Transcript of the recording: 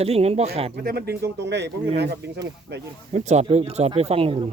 ลิงมันบ่ขาด แต่มันดึงตรงๆได้ บ่มีปัญหาครับ ดึงซ้ำได้อยู่ มันสอดไปฟังนู่น